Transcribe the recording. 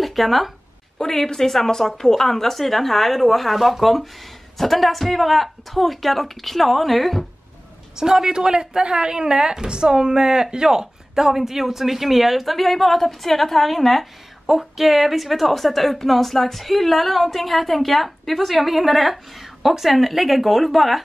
Bjälkarna. Och det är ju precis samma sak på andra sidan här då, här bakom. Så att den där ska ju vara torkad och klar nu. Sen har vi ju toaletten här inne som, ja, där har vi inte gjort så mycket mer utan vi har ju bara tapetserat här inne. Och vi ska väl ta och sätta upp någon slags hylla eller någonting här tänker jag. Vi får se om vi hinner det. Och sen lägga golv bara.